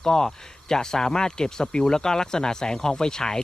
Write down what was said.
ก็จะสามารถเก็บ spill แล้วก็ลักษณะแสงของไฟฉาย